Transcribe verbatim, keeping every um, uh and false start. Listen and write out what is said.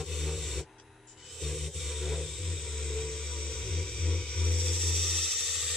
(no speech)